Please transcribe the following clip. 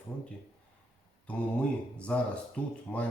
Фронті. Тому ми зараз тут маємо.